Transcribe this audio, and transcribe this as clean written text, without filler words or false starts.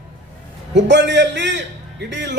ಹುಬ್ಬಳ್ಳಿಯಲ್ಲಿ ಇಡೀ.